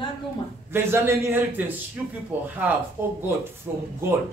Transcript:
There's an inheritance you people have or got from God.